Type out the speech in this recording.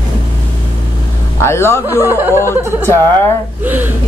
I love you all, teacher.